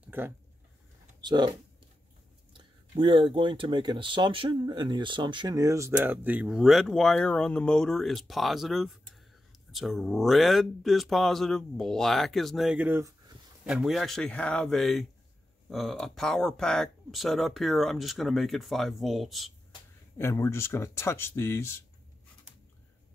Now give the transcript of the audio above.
Okay, so we are going to make an assumption, and the assumption is that the red wire on the motor is positive. So red is positive, black is negative, and we actually have a power pack set up here. I'm just going to make it 5 volts, and we're just going to touch these.